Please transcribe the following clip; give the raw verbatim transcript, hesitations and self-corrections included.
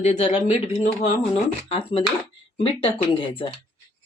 जरा मीठ भिनू व्हावं म्हणून आतमध्ये मीठ टाकून घ्यायचं.